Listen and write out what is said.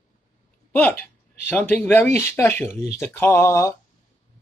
But something very special is the car.